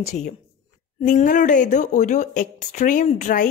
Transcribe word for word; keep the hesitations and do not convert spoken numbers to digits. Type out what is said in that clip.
ചെയ്യും. നിങ്ങളുടേത് ഒരു എക്സ്ട്രീം ഡ്രൈ.